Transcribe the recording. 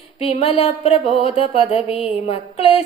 വിമല പ്രബോധ പദവി മക്കളെ.